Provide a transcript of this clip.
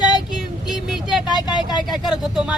की ती मी ते काय काय काय काय करत होतो.